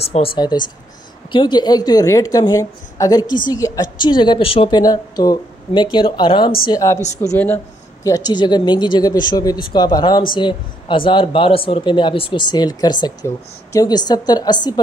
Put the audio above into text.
Response आया था इसका, क्योंकि एक तो ये रेट कम है। अगर किसी की अच्छी जगह पे शॉप है ना, तो मैं कह रहा हूँ आराम से आप इसको जो है ना कि अच्छी जगह, महंगी जगह पे शॉप है तो इसको आप आराम से 1000-1200 रुपये में आप इसको सेल कर सकते हो, क्योंकि 70-80।